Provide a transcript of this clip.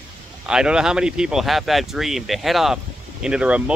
I don't know how many people have that dream to head off into the remote